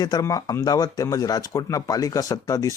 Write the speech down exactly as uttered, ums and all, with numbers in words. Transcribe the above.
તાજેતરમાં અમદાવાદ તેમજ રાજકોટના પાલિકા સત્તાધીશો.